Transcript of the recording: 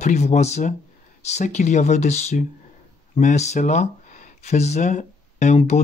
Apprivoiser ce qu'il y avait dessus, mais cela faisait un beau.